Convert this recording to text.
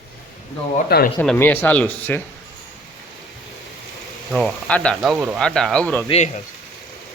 જો અટાણી છે ને મેં ચાલુ જ છે. જો આડા નવરો આડા અવરો દેહ.